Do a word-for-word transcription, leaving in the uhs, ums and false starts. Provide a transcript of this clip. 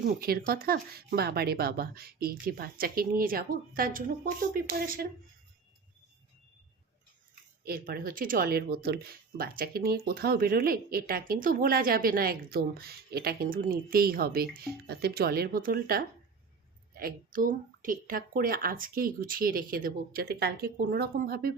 মুখের কথা, বাবারে বাবা! এই যে বাচ্চাকে নিয়ে যাব, তার জন্য কত প্রিপারেশন। এরপরে হচ্ছে জলের বোতল। বাচ্চাকে নিয়ে কোথাও বেরোলে এটা কিন্তু ভোলা যাবে না একদম, এটা কিন্তু নিতেই হবে। অতএব জলের বোতলটা একদম ঠিকঠাক করে আজকেই গুছিয়ে রেখে দেবো, যাতে কালকে কোনো রকমভাবে।